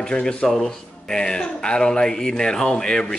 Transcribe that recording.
Drinking sodas, and I don't like eating at home every